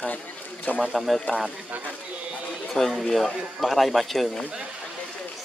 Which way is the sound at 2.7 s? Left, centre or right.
Centre.